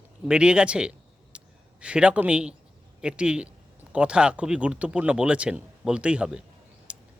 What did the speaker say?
বেরিয়ে গেছে, সেরকমই একটি কথা খুবই গুরুত্বপূর্ণ বলেছেন, বলতেই হবে।